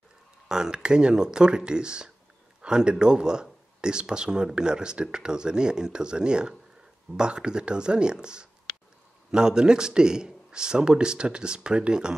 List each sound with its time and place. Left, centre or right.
0.5 s a man's voice: centre